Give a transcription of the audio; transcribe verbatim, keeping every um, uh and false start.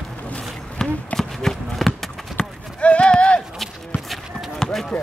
Hey, hey, hey! Right there.